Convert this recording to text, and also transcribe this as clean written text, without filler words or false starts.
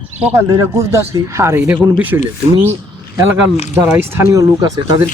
সকাল ধরে ঘুরতাছি। আরে এটা কোনো বিষয় না, তুমি এলাকার যারা স্থানীয় লোক আছে তাদের।